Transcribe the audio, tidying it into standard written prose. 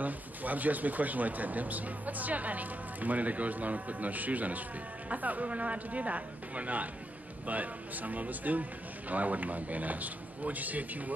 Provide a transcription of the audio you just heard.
Why would you ask me a question like that, Dimps? What's jet money? The money that goes along with putting those shoes on his feet. I thought we weren't allowed to do that. We're not, but some of us do. Well, I wouldn't mind being asked. What would you say if you were?